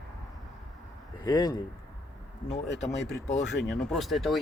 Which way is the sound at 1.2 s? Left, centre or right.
Centre.